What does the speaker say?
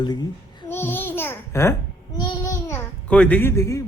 দেখি। হ্যাঁ, কই দেখি দেখি।